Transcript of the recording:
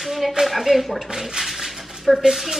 I think. I'm doing 420. For 15